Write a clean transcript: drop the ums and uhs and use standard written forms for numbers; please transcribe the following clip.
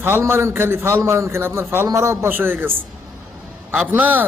ফাল মারেন খালি, ফাল মারেন খালি, আপনার ফাল মারা অভ্যাস হয়ে গেছে আপনার।